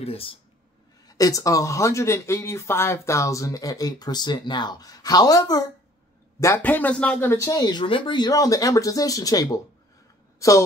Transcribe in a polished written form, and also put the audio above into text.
At this. It's $185,000 at 8% now. However, that payment's not going to change. Remember, you're on the amortization table. So